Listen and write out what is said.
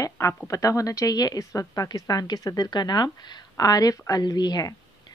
आपको पता होना चाहिए इस वक्त पाकिस्तान के सदर का नाम आरिफ अलवी है।